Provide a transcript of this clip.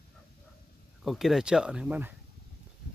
Còn kia là chợ này các bác này.